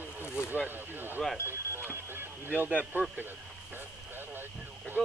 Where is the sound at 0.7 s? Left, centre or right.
Right.